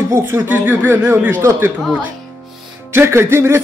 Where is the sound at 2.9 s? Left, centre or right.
Right.